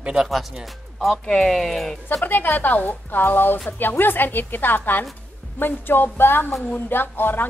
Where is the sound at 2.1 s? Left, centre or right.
Left.